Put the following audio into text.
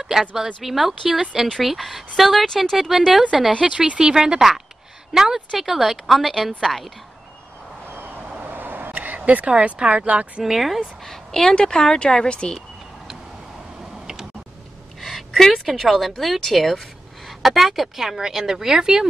As well as remote keyless entry, solar tinted windows, and a hitch receiver in the back. Now let's take a look on the inside. This car has powered locks and mirrors and a powered driver's seat. Cruise control and Bluetooth, a backup camera in the rear view.